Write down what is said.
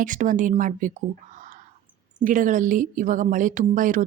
Next ಬಂದು ಏನು ಮಾಡಬೇಕು, ಗಿಡಗಳಲ್ಲಿ ಇವಾಗ ಮಳೆ ತುಂಬ ಇರೋ.